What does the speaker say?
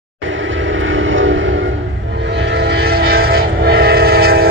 (no speech)